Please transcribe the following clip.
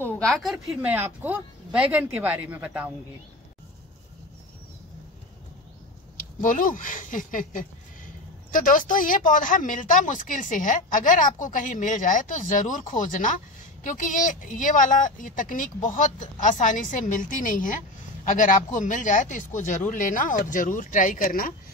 उगाकर फिर मैं आपको बैगन के बारे में बताऊंगी। बोलूं? तो दोस्तों ये पौधा मिलता मुश्किल से है, अगर आपको कहीं मिल जाए तो जरूर खोजना, क्योंकि ये वाला ये तकनीक बहुत आसानी से मिलती नहीं है। अगर आपको मिल जाए तो इसको जरूर लेना और जरूर ट्राई करना।